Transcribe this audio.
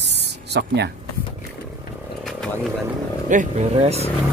Soknya. Wangi banget. Beres.